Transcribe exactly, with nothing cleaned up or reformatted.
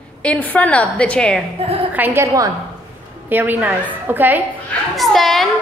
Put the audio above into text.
In front of the chair. Khánh get one. Very nice. Okay. Stand.